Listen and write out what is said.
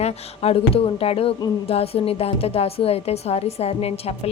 అడుగుతూ ఉంటాడు దాసుని. దాంతో దాసు అయితే సారీ సార్, నేను చెప్పలేదు.